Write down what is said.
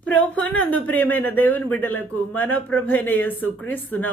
ప్రభునందు ప్రియమైన దేవుని బిడ్డలకు మన ప్రభైన యేసు క్రీస్తు.